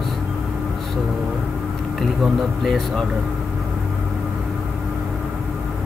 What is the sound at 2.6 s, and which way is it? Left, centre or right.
Speech, centre.